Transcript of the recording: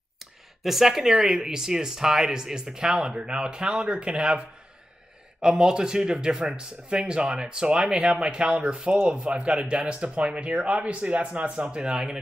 The second area that you see is tied is the calendar. Now, a calendar can have a multitude of different things on it. So I may have my calendar full of, I've got a dentist appointment here. Obviously, that's not something that I'm going to